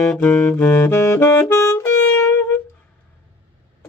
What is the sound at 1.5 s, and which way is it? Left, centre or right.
Saxophone, left.